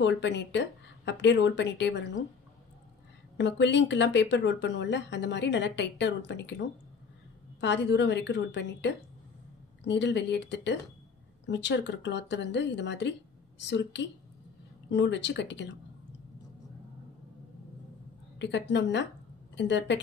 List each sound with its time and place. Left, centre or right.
0.0 s speech: left
3.3 s speech: left
7.6 s speech: left
18.4 s speech: left